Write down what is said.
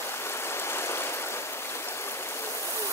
(no speech)